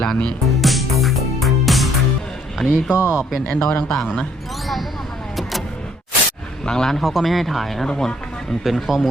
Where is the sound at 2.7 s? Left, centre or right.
Right.